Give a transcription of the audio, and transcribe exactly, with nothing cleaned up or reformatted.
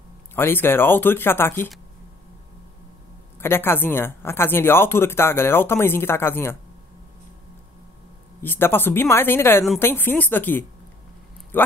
Olha isso, galera. Olha a altura que já tá aqui. Cadê a casinha? A casinha ali, ó a altura que tá, galera. Olha o tamanhozinho que tá a casinha. Isso dá pra subir mais ainda, galera. Não tem fim isso daqui. Eu